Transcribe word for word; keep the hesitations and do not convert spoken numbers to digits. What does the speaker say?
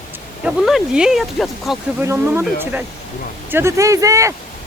Ya bunlar niye yatıp yatıp kalkıyor böyle anlamadım ki ben. Cadı teyze.